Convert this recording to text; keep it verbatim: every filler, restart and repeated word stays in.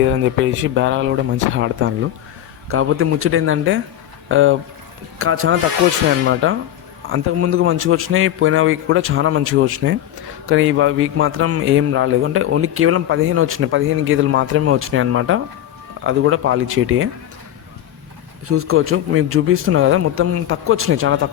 అని చెప్పేసి బేరాలు కూడా మంచిగా ఆడతాను. కాకపోతే ముచ్చట ఏంటంటే చాలా తక్కువ వచ్చినాయి అనమాట. అంతకు ముందుకు మంచిగా వచ్చినాయి, పోయిన వీక్ కూడా చాలా మంచిగా వచ్చినాయి. కానీ ఈ వీక్ మాత్రం ఏం రాలేదు. అంటే ఓన్లీ కేవలం పదిహేను వచ్చినాయి, పదిహేను గేదెలు మాత్రమే వచ్చినాయి అనమాట. అది కూడా పాలిచ్చేటివే. చూసుకోవచ్చు, మీకు చూపిస్తున్నా కదా, మొత్తం తక్కువ వచ్చినాయి, చాలా తక్కువ.